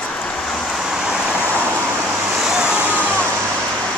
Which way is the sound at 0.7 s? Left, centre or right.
Centre.